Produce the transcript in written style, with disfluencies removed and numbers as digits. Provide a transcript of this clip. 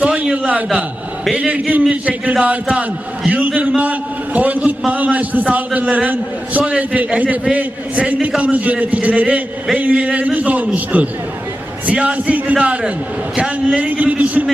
Son yıllarda belirgin bir şekilde artan yıldırma, korkutma amaçlı saldırıların son hedefi sendikamız yöneticileri ve üyelerimiz olmuştur. Siyasi iktidarın kendileri gibi düşünmeyen